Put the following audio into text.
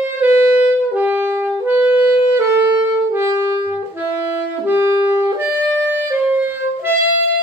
(no speech)